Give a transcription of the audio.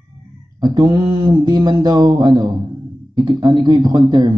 At kung hindi man daw, unequivocal term.